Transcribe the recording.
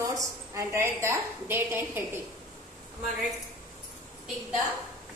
Notes and write the date and heading. Write, tick the.